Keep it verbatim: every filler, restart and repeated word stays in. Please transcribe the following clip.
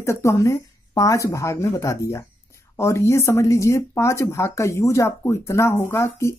तक तो हमने पांच भाग में बता दिया, और ये समझ लीजिए पांच भाग का यूज आपको इतना होगा कि।